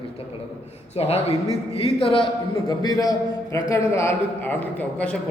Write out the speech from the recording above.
ಇಷ್ಟಪಡೋದು. ಸೊ ಹಾಗೆ ಇನ್ನು ಈ ಥರ ಇನ್ನು ಗಂಭೀರ ಪ್ರಕರಣಗಳು ಆಗಲಿಕ್ಕೆ ಅವಕಾಶ.